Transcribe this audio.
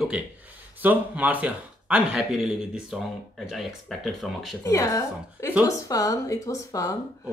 Okay, so Marcia, I'm happy really with this song as I expected from Akshay Kumar's song. It was fun. It was fun.